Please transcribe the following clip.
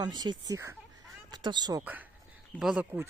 Вам ще цих пташок балакучих.